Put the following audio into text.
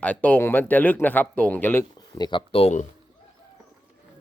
ไอ้ตรงมันจะลึกนะครับตรงจะลึกนี่ครับตรง